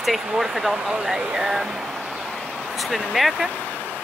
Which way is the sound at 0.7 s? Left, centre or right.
Right.